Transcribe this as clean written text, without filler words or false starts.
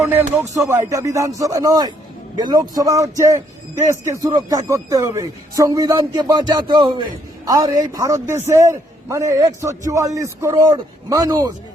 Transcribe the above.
লোকসভা, এটা বিধানসভা নয়। লোকসভা হচ্ছে দেশকে সুরক্ষা করতে হবে, সংবিধানকে বাঁচাতে হবে। আর এই ভারত দেশের মানে 144 করোড় মানুষ।